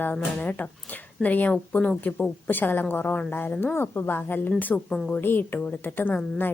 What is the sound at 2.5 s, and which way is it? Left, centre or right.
Speech, left.